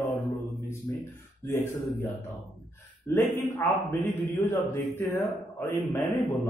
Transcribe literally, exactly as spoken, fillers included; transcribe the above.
और इसमें रिएक्शन भी आता हो। लेकिन आप मेरी वीडियोज आप देखते हैं और ये मैं नहीं बोल रहा।